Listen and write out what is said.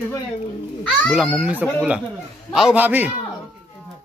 बुला मम्मी सबको बुला, आओ भाभी।